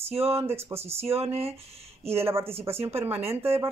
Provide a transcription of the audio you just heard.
De exposiciones y de la participación permanente de